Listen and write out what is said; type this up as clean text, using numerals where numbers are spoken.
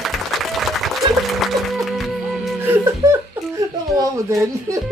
Nakuha mo din.